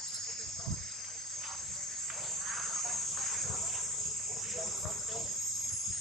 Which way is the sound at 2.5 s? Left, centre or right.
Centre.